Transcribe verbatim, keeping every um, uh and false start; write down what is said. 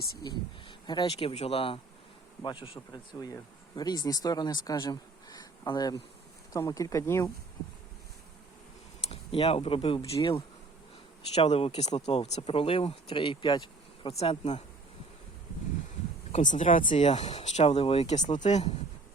І гречки бджола, бачу, що працює в різні сторони, скажімо. Але в тому кілька днів я обробив бджіл щавлеву кислотою. Це пролив три і п'ять відсотків концентрація щавлевої кислоти.